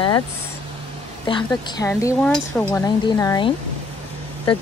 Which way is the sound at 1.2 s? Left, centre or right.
Centre.